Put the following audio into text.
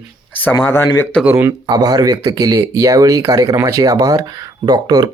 समाधान व्यक्त करून आभार व्यक्त केले. यावेळी कार्यक्रमाचे आभार डॉक्टर.